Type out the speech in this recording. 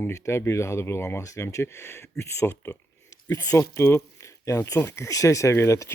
Ümumilikdə bir daha da vurğulamaq istəyirəm ki, 3 sotdur. 3 sotdur. Yəni çox yüksək səviyyədə.